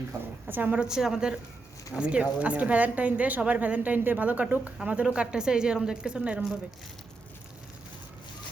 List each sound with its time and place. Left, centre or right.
0.4 s speech: right
0.8 s a woman's voice: centre